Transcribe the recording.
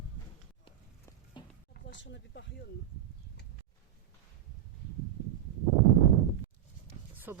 Abla şuna bir bakıyor musun? Soba.